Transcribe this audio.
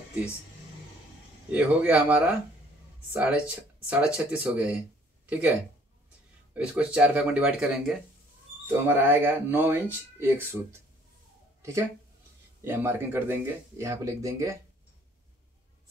36, ये हो गया हमारा 36.5 हो गया ये, ठीक है। अब इसको 4 भाग में डिवाइड करेंगे तो हमारा आएगा 9 इंच 1 सूत, ठीक है। यहाँ मार्किंग कर देंगे, यहाँ पर लिख देंगे।